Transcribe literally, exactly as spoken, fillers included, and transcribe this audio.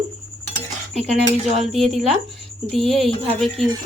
এখানে আমি জল দিয়ে দিলাম, দিয়ে এইভাবে কিন্তু।